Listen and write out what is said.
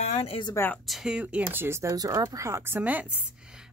Mine is about 2 inches. Those are approximates.